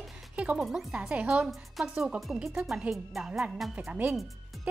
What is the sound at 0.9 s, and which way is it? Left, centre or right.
Speech, centre.